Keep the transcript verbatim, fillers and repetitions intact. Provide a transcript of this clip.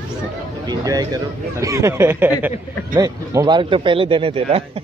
Enjoy करो। नहीं, मुबारक तो पहले देने थे ना।